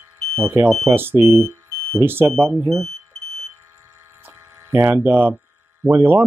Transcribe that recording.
Okay, I'll press the reset button here. And when the alarm